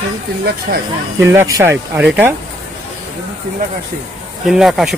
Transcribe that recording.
3 লাখ 60। 3 লাখ 60। আর এটা? 3 লাখ 80। 3 লাখ 80।